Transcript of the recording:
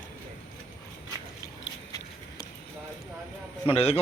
ഇതൊക്കെ.